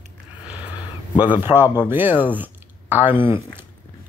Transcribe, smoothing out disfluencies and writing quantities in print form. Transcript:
But the problem is, I'm